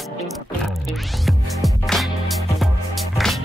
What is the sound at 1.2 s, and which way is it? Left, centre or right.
Music, centre.